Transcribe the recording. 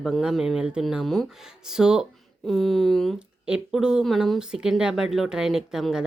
మేము వెళ్తున్నాము. సో ఎప్పుడు మనం సికింద్రాబాద్లో ట్రైన్ ఎక్కుతాం కదా.